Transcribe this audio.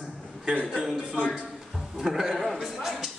Here, give him the flute. Right on.